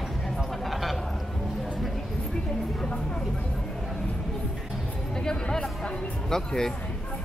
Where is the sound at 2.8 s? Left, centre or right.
Centre.